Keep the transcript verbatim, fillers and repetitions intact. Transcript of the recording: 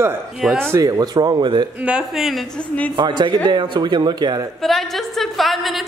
Yeah. Let's see it. What's wrong with it? Nothing. It just needs. All right, take it down so we can look at it. But I just took five minutes.